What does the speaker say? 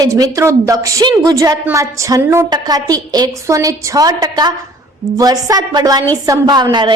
મિત્રો, દક્ષિણ ગુજરાતમાં 96%થી 106% વરસાદ પડવાની સંભાવના.